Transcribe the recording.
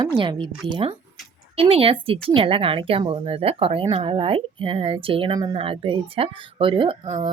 ഞാൻ വിദ്യ. ഇന്ന് ഞാൻ സ്റ്റിച്ചിങ് അല്ല കാണിക്കാൻ പോകുന്നത്. കുറേ നാളായി ചെയ്യണമെന്ന് ആഗ്രഹിച്ച ഒരു